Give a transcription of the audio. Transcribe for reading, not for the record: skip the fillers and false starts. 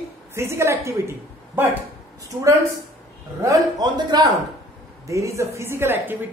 Physical activity. But students run on the ground. There is a physical activity.